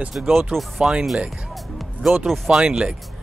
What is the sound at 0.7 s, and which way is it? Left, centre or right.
Speech, right.